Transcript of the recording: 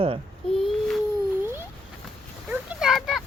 여기 나다.